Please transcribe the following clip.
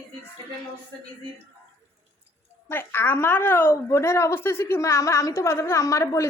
নিজের সেটেল হচ্ছে নিজের। মানে আমার বোনের অবস্থা হচ্ছে কি, মানে আমি তো মাঝে মাঝে আমার বলি।